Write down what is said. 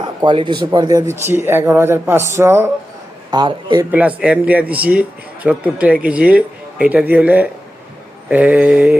Quality super দিয়ে দিচ্ছি 11,500। আর A+M দিয়ে দিচ্ছি 70 টাকা কেজি। এটা দিয়ে হলে।